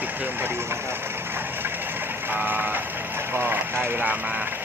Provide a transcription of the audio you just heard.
ปิดเทอมพอดีนะครับ ก็ได้เวลามา